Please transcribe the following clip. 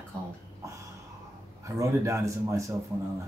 Called? I wrote it down. It's in my cell phone. I don't